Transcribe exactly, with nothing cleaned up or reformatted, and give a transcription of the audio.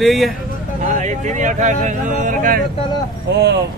यही है। हाँ, ये तीन अठारह का। वो।